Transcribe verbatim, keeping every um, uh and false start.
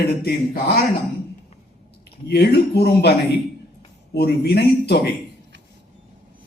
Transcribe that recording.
எடுத்தேன். காரணம், எழு குறும்பனை ஒரு வினைத்தொகை.